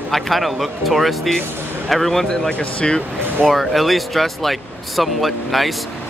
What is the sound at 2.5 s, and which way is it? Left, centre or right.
Speech, left.